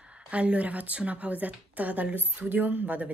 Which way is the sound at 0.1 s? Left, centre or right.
Right.